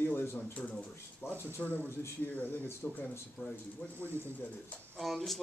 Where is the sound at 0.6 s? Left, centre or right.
Centre.